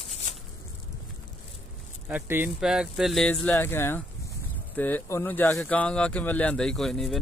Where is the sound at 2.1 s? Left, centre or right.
Centre.